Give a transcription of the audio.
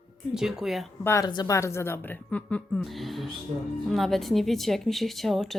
Dziękuję. Bardzo, bardzo dobry. Nawet nie wiecie, jak mi się chciało.